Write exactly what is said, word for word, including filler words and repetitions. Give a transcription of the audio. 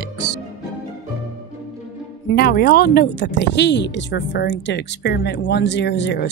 Now we all know that the he is referring to Experiment one zero zero.